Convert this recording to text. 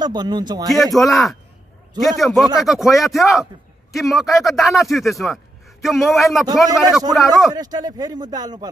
भन्नुहुन्छ के झोला? के त्यो मकैको खोया थियो कि मकैको दाना थियो त्यसमा? त्यो मोबाइलमा फोन गरेको कुराहरू। श्रेष्ठले फेरि मुद्दा हाल्नु पर्ला।